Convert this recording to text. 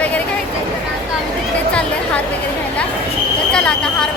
वगैरे घ्यायचं आहे, तर आता आम्ही तिकडे चाललोय हार वगैरे घ्यायला. तर चला आता हार.